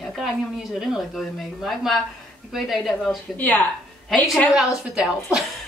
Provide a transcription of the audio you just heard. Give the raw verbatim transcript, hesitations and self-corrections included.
Ja, ik kan me helemaal niet eens herinneren dat ik dat heb meegemaakt. Maar ik weet dat je dat wel eens kunt. Ja. Heeft ze me wel eens verteld.